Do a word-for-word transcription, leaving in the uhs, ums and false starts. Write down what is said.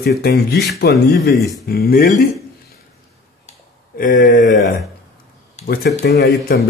Tem disponíveis nele. É, você tem aí também.